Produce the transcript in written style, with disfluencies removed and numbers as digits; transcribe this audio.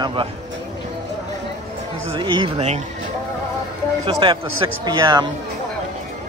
This is the evening. It's just after 6 p.m.